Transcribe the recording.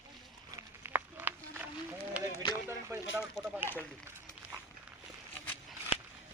Video ઉતારીને પછી ફટાફટ ફોટો પાડી જલ્દી.